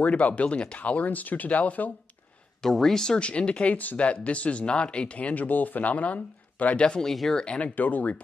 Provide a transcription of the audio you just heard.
Worried about building a tolerance to tadalafil? The research indicates that this is not a tangible phenomenon, but I definitely hear anecdotal reports.